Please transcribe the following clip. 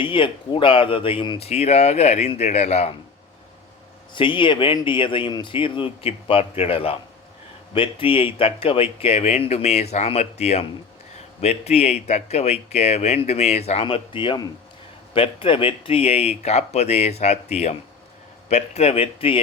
செய்யக்கூடாததையும் சீராக அறிந்திடலாம். செய்ய வேண்டியதையும் சீர்தூக்கிப் பார்த்திடலாம். வெற்றியை தக்க வைக்க வேண்டுமே சாமர்த்தியம். வெற்றியை தக்க வைக்க வேண்டுமே சாமர்த்தியம். பெற்ற வெற்றியை காப்பதே சாத்தியம். பெற்ற வெற்றியை.